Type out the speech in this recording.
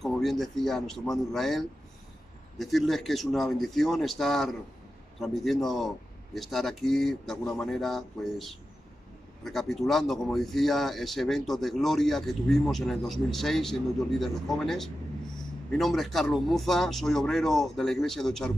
Como bien decía nuestro hermano Israel, decirles que es una bendición estar transmitiendo y estar aquí de alguna manera, pues recapitulando, como decía, ese evento de gloria que tuvimos en el 2006, siendo yo líder de jóvenes. Mi nombre es Carlos Muza, soy obrero de la iglesia de Ochar.